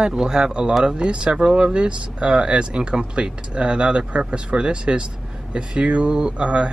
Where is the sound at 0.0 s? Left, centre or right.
Centre.